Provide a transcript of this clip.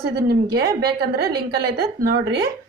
ನಿಮಗೆ ಬೇಕಂದ್ರೆ ಲಿಂಕಲ್ಲಿ ಐತೆ ನೋಡ್ರಿ.